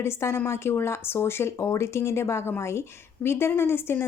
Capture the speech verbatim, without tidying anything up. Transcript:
അടിസ്ഥാനമാക്കിയുള്ള സോഷ്യൽ ഓഡിറ്റിംഗിന്റെ ഭാഗമായി വിതരണ ലിസ്റ്റിൽ.